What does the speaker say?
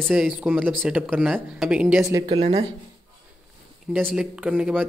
ऐसे इसको मतलब सेटअप करना है। यहाँ पे इंडिया सेलेक्ट कर लेना है। इंडिया सेलेक्ट करने के बाद।